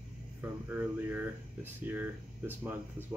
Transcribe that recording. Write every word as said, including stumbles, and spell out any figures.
from earlier this year, this month as well.